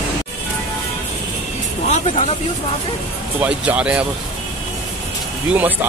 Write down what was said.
वहाँ पे था ना पीयूष, वहाँ पे। तो भाई जा रहे हैं अब, व्यू मस्त।